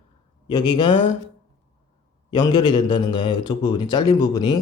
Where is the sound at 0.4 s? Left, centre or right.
Centre.